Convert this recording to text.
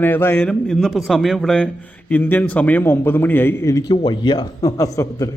ഏതായാലും ഇന്നിപ്പോൾ സമയം ഇവിടെ ഇന്ത്യൻ സമയം 9 മണിയായി. എനിക്ക് വയ്യ വാസ്തവത്തിൽ.